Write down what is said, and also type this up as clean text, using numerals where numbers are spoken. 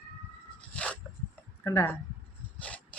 കണ്ടാ?